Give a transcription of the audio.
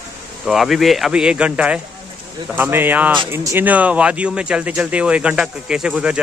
तो अभी 1 घंटा है, तो हमें यहाँ इन वादियों में चलते चलते वो 1 घंटा कैसे गुजर जाए।